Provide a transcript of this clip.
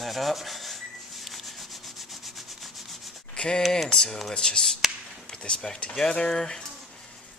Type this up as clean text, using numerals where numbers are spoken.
That up. Okay, and so let's just put this back together.